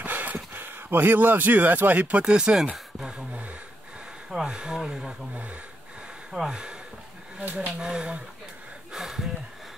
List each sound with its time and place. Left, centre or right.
0.0 s speech: right; by 2.6 s centre
4.3 s speech: centre
7.3 s speech: right
7.8 s speech: centre
8.9 s a sound: centre